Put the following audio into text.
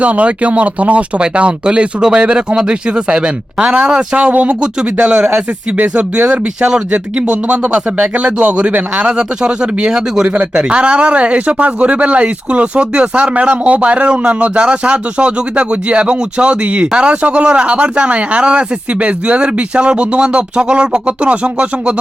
অনরা কেউ মনত হনো হষ্ট ফাই থাহন, তইলে এই ছোট ভাই ইবারে ক্ষমা দৃষ্টিতে চাইবেন। আর আঁরার শাহ ভৌমিক উচ্চ বিদ্যালয়র এসএসসি ব্যাচর 2020 সালর যেতিক্কিন বন্ধু বান্ধব আছে, বেক্কেল্লাই দোয়া গরিবেন, আঁরা যাতে সরাসরি বিয়া শাদি গরি ফেলাইত ফারি। আর আঁরারে এইসব হাজ গরিবেল্লাই স্কুলর শ্রদ্ধেয় স্যার, ম্যাডাম ও বাইরের অন্যান্য যারা সাহায্য সহযোগিতা গইজ্জে এবং উৎসাহ দিয়ে, তারা সকলরে আবার জানাই আঁরার এসএসসি ব্যাচ 2020 সালর বন্ধু বান্ধব সকলর পক্ষত্তুন অসংখ্য অসংখ্য।